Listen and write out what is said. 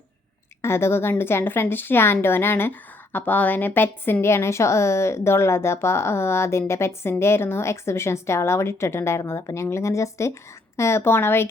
അതൊക്കെ കണ്ടു. ചേട്ടന്റെ ഫ്രണ്ട് ഷാൻഡോനാണ്. അപ്പോൾ അവന് പെറ്റ്സിന്റെയാണ് ഇതുള്ളത്. അപ്പോൾ അതിന്റെ പെറ്റ്സിന്റെ ആയിരുന്നു എക്സിബിഷൻ സ്റ്റാൾ അവിടെ ഇട്ടിട്ടുണ്ടായിരുന്നത്. അപ്പോൾ ഞങ്ങളിങ്ങനെ ജസ്റ്റ് പോണ വഴിക്ക്.